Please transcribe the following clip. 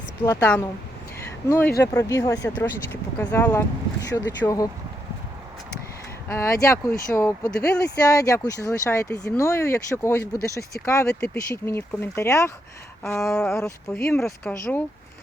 З платану. Ну і вже пробіглася, трошечки показала, що до чого. Дякую, що подивилися, дякую, що залишаєтесь зі мною. Якщо когось буде щось цікавити, пишіть мені в коментарях, розповім, розкажу.